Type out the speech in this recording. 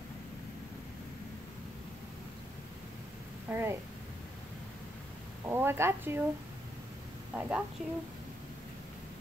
All right. Oh, I got you. I got you.